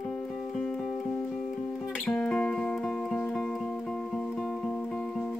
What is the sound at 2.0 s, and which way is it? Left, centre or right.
Music, centre.